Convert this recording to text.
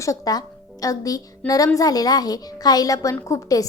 शकता, अगदी नरम झालेला आहे, खायला पण खूप टेस्टी.